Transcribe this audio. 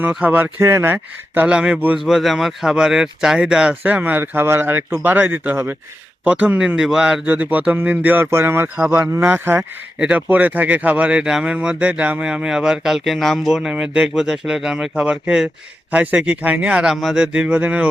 খাবার খেয়ে নেয়, তাহলে আমি বুঝবো যে আমার খাবারের চাহিদা আছে, আমার খাবার আরেকটু বাড়াই দিতে হবে। প্রথম দিন দিব। আর যদি প্রথম দিন দেওয়ার পরে আমার খাবার না খায়, এটা পড়ে থাকে খাবার এই ড্রামের মধ্যে, ড্রামে আমি আবার কালকে নামবো, নেমে দেখবো যে আসলে ড্রামের খাবার খাইছে কি খায়নি। আর আমাদের দীর্ঘদিনের।